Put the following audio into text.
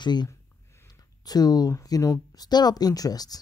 To, you know, stir up interest.